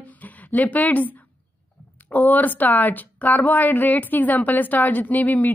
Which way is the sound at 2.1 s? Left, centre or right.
Left.